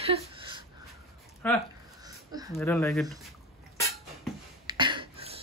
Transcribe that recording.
I don't like it.